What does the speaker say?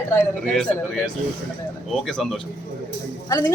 Rehearsal, rehearsal. Okay, സന്തോഷം. അല്ല, നിങ്ങൾ.